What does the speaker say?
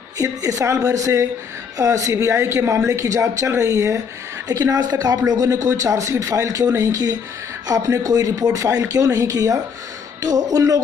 इस साल भर से सीबीआई के मामले की जांच चल रही है, लेकिन आज तक आप लोगों ने कोई चार्जशीट फाइल क्यों नहीं की, आपने कोई रिपोर्ट फाइल क्यों नहीं किया? तो उन लोगों।